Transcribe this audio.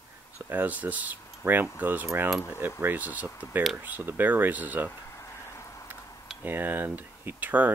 So as this ramp goes around, it raises up the bear. So the bear raises up, and he turns.